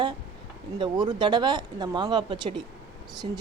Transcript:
இந்த ஒரு தடவை இந்த மாங்காய் பச்சடி செஞ்சு.